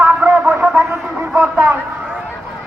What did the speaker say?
আগ্রহে বসে থাকে টিভির পর্দায়।